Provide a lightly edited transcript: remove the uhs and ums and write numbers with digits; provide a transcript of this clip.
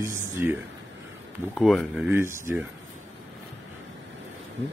Везде. Буквально везде.